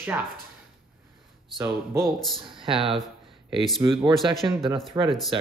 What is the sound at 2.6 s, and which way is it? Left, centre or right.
Speech, right.